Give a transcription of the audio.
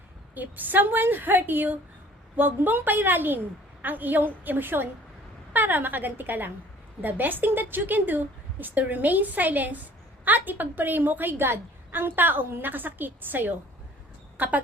If someone hurt you, huwag mong pairalin ang iyong emosyon para makaganti ka lang. The best thing that you can do is to remain silent at ipagpray mo kay God ang taong nakasakit sa'yo. Kapag